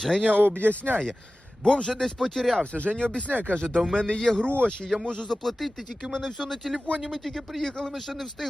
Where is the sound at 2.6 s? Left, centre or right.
Left.